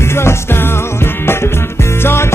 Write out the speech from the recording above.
Trenchtown. George.